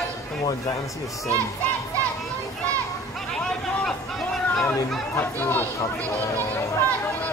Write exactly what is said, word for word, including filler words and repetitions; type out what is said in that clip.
Come on, Jack, I want to see a send. Well in, cut through the top.